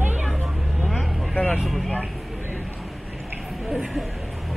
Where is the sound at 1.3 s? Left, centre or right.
Left.